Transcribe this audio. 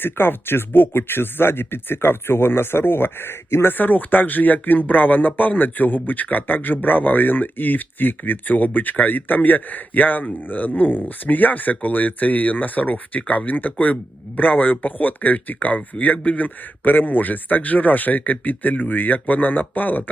Підсікав чи збоку, чи ззаді, підсікав цього носорога. І носорог так же, як він браво напав на цього бичка, так же браво він і втік від цього бичка. І там я, ну, сміявся, коли цей носорог втікав. Він такою бравою походкою втікав, якби він переможець. Так же Раша і капітулює. Як вона напала,